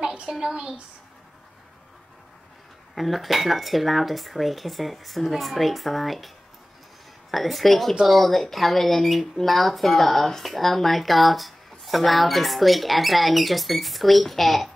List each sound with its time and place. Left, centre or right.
0.0 s a sound: right
0.3 s a woman's voice: centre
2.9 s speech: centre